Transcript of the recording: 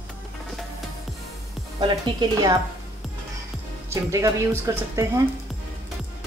पलटने के लिए आप चिमटे का भी यूज़ कर सकते हैं।